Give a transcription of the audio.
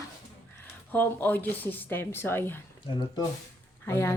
Home audio system. So, ayan. Ano to? Ayan.